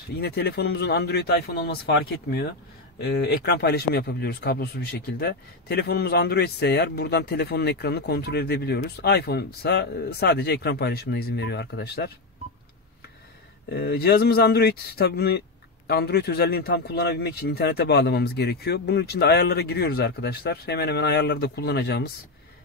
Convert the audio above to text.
Yine telefonumuzun Android, iPhone olması fark etmiyor. Ekran paylaşımı yapabiliyoruz kablosuz bir şekilde. Telefonumuz Android ise eğer buradan telefonun ekranını kontrol edebiliyoruz. iPhone ise sadece ekran paylaşımına izin veriyor arkadaşlar. Cihazımız Android. Tabii bunu Android özelliğini tam kullanabilmek için internete bağlamamız gerekiyor. Bunun için de ayarlara giriyoruz arkadaşlar. Hemen hemen ayarları da kullanacağımız.